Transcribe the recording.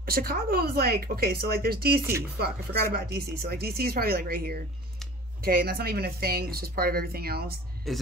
Chicago is like, okay, so like there's DC. Fuck, I forgot about DC. So like DC is probably like right here. Okay, and that's not even a thing. It's just part of everything else.